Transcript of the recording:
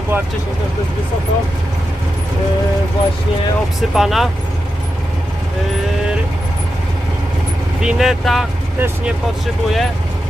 Była wcześniej też dość wysoko właśnie obsypana. Wineta też nie potrzebuje.